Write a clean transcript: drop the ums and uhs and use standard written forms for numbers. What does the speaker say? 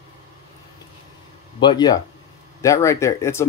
But yeah, that right there, it's